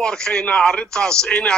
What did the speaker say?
Arkaynaa arrintaas in.